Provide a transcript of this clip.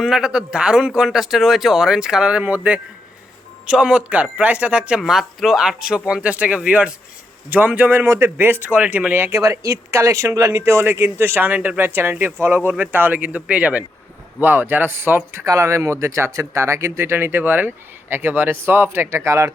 ওড়নাটা তো দারুণ কন্ট্রাস্টে রয়েছে অরেঞ্জ কালারের মধ্যে, চমৎকার। প্রাইসটা থাকছে মাত্র 850 টাকা ভিউয়ার্স। জমজমের মধ্যে বেস্ট কোয়ালিটি, মানে একেবারে ঈদ কালেকশনগুলো নিতে হলে কিন্তু শান এন্টারপ্রাইজ চ্যানেলটি ফলো করবে, তাহলে কিন্তু পেয়ে যাবেন। ওয়াও, যারা সফট কালারের মধ্যে চাচ্ছেন তারা কিন্তু এটা নিতে পারেন, একেবারে সফট একটা কালার।